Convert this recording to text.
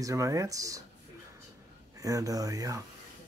These are my ants. And yeah.